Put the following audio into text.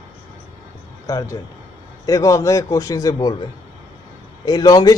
Curzon, এরকম আপনাকে কোশ্চেন্সে বলবে। এই লঙ্গিটিউডিনাল।